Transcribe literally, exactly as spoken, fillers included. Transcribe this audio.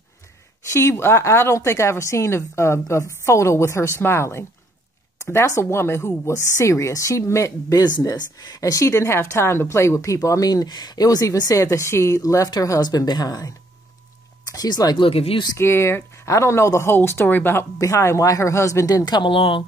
She, I, I don't think I ever seen a, a, a photo with her smiling. That's a woman who was serious. She meant business, and she didn't have time to play with people. I mean, it was even said that she left her husband behind. She's like, look, if you scared, I don't know the whole story about behind why her husband didn't come along.